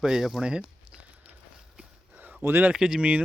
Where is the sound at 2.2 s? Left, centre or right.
Right.